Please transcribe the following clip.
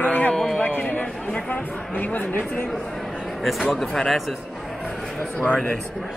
We only have one black kid in our class, but he wasn't there today. Let's walk the fat asses. Where are they?